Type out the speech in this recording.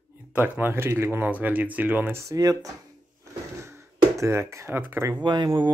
Итак, на гриле у нас горит зеленый свет. Так, открываем его.